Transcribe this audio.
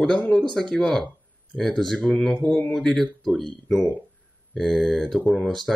ダウンロード先は、自分のホームディレクトリの、ところの下。